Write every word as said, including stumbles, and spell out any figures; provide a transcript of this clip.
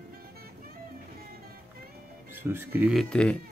Suscríbete.